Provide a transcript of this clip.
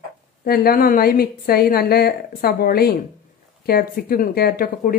ഇതെല്ലാം നന്നായി മിക്സായി നല്ല സബോളയും ക്യാപ്സിക്കും ക്യാരറ്റൊക്കെ കൂടി.